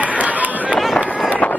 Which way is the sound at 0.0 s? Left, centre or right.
Right.